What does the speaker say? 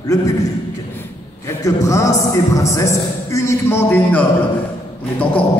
Le public. Quelques princes et princesses, uniquement des nobles. On est encore